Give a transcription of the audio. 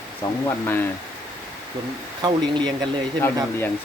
สองงวดมา จนเข้าเรียงเรียงกันเลยใช่ไหมครับ เข้าเรียง